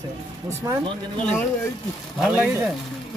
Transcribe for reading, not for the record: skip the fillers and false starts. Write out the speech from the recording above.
উছমান, ভাল লাগিছে?